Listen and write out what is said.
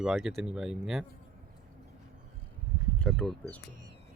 வாய்க்க தண்ணி பாயுங்க. Cut road base.